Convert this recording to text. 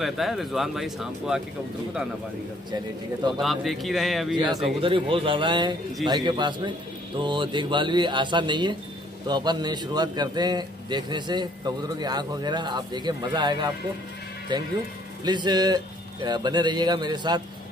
रहता है। रिजवान भाई शाम को आके कबूतरों को दाना पानी करते हैं। चलिए ठीक है, तो आप देख ही रहे हैं अभी कबूतर भी बहुत ज्यादा है भाई के पास में, तो देखभाल भी आसान नहीं है। तो अपन शुरुआत करते हैं देखने से, कबूतरों की आंख वगैरह आप देखें, मजा आएगा आपको। Thank you, please बने रहिएगा मेरे साथ।